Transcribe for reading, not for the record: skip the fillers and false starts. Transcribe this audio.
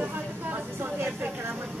Azt viszont érzékelem, hogy